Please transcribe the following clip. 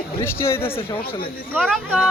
বৃষ্টি হইতেছে, সমস্যা নেই। গরম তো।